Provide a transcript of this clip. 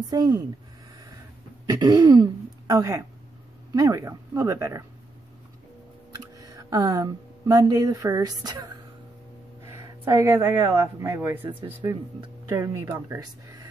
Insane. Okay, there we go. A little bit better. Monday the 1st. Sorry guys, I gotta laugh at my voice. It's just been driving me bonkers.